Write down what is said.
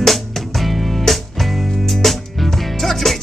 Talk to me,